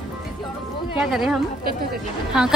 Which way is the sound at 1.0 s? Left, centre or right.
Centre.